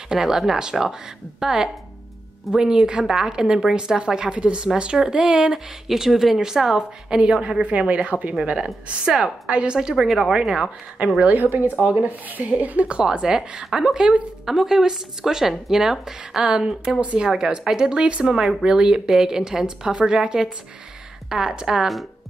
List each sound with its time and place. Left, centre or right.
0.1 s a woman's voice: centre
5.9 s a woman's voice: centre
7.1 s a woman's voice: right
9.9 s speech: centre
10.3 s a woman's voice: centre
11.0 s speech: right
12.4 s a woman's voice: right
13.0 s a woman's voice: centre
16.4 s speech: right
18.3 s speech: centre
18.6 s a woman's voice: right